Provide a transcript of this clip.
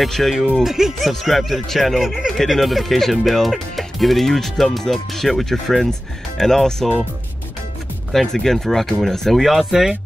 Make sure you subscribe to the channel, hit the notification bell, give it a huge thumbs up, share it with your friends, and also, thanks again for rocking with us. And we all say,